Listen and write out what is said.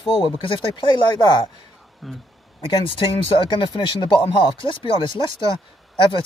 Forward, because if they play like that against teams that are going to finish in the bottom half, because let's be honest, Leicester, Everton.